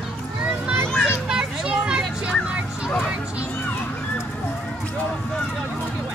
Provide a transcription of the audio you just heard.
We're marching, marching, marching, marching, marching. No, you won't get wet.